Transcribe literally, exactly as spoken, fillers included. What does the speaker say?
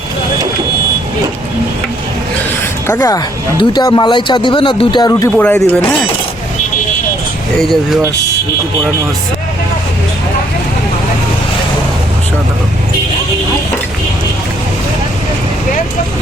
কাকা, দুইটা মালাই চা দিবেন আর দুইটা রুটি পোড়াই দিবেন। হ্যাঁ, এই যে ভিউয়ার্স, রুটি পোড়ানো হচ্ছে, অসাধারণ।